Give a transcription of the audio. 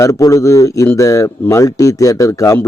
தற்பொழுது இந்த multi theatre.